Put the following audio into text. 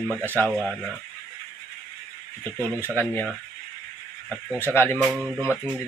Mag-asawa na itutulong sa kanya. At kung sakali mang dumating din.